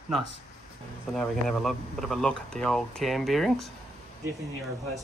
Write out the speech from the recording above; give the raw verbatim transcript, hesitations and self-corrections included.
Nice. So now we can have a look, bit of a look at the old cam bearings. Definitely need to replace.